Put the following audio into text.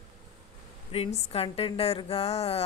Prince కంటెండర్గా.